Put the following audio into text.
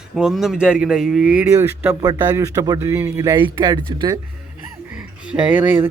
നിങ്ങളൊന്നും വിചാരിക്കണ്ട, ഈ വീഡിയോ ഇഷ്ടപ്പെട്ടാലും ഇഷ്ടപ്പെട്ടില്ലെങ്കിൽ ലൈക്ക് അടിച്ചിട്ട് ഷെയർ ചെയ്ത്.